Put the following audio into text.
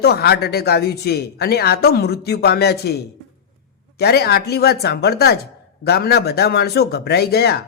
તો heart attack આવ્યું છે અને આ તો મૃત્યુ પામ્યા છે. ત્યારે આટલી વાત સાંભળતા જ ગામના બધા માણસો ગભરાઈ ગયા.